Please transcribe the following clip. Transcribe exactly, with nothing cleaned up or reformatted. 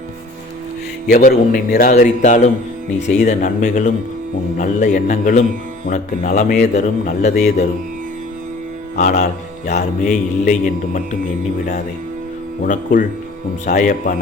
எவர் உன்னை நிராகரித்தாலும் நீ செய்த நன்மைகளும் உன் நல்ல எண்ணங்களும் உனக்கு நலமே தரும், நல்லதே தரும். ஆனால் யாருமே இல்லை என்று மட்டும் எண்ணிவிடாதே. உனக்குள் உன் சாயப்பா.